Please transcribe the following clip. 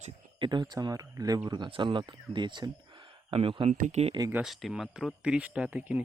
এটা হচ্ছে আমার লেবুর গাছ, আল্লাহ তাআলা দিয়েছেন। আমি ওখান থেকে এই গাছটি মাত্র 30 টাকাতে কিনে।